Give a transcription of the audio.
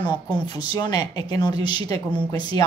Confusione e che non riuscite comunque sia.